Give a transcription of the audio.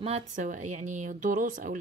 Maths، سواء يعني الدروس أو.